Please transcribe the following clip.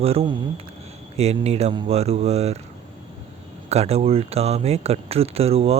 என்னிடம் வருவர். கடவுள் தாமே கற்றுத்தருவார்.